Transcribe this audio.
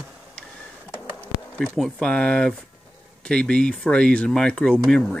3.5 KB phrase and micro memory.